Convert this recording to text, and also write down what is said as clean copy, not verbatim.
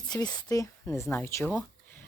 Цвісти, не знаю чого.